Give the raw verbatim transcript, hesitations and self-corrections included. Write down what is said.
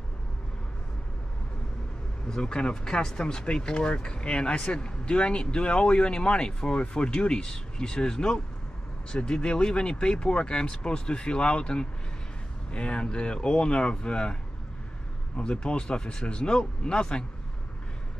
Some kind of customs paperwork, and I said, do I need, do I owe you any money for, for duties? He says, no. I said, did they leave any paperwork I'm supposed to fill out? And and the owner of, uh, of the post office says, no, nothing.